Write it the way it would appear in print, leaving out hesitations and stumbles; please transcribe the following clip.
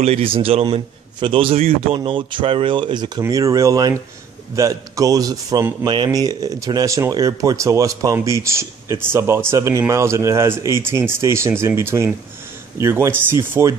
Ladies and gentlemen, for those of you who don't know, Tri-Rail is a commuter rail line that goes from Miami International Airport to West Palm Beach. It's about 70 miles and it has 18 stations in between. You're going to see four